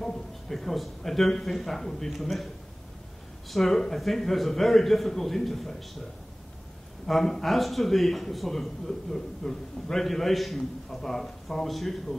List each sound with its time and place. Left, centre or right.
0.0 s a man's voice: centre
3.4 s a man's voice: centre
7.1 s a man's voice: centre